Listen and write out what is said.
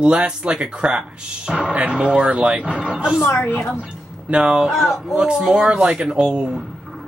Less like a Crash and more like a Mario. No, looks more like an old.